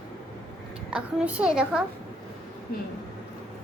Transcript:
এখন সে দেখো। হুম।